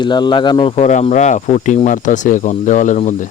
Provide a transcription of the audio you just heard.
Pillar লাগানোর পরে আমরা ফুটিং মারতাছি এখন দেওয়ালের মধ্যে।